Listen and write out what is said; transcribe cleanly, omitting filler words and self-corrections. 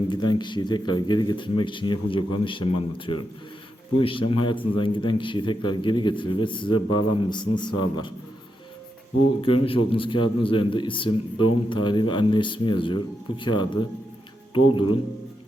Giden kişiyi tekrar geri getirmek için yapılacak olan işlemi anlatıyorum. Bu işlem hayatınızdan giden kişiyi tekrar geri getirir ve size bağlanmasını sağlar. Bu görmüş olduğunuz kağıdın üzerinde isim, doğum tarihi ve anne ismi yazıyor. Bu kağıdı doldurun.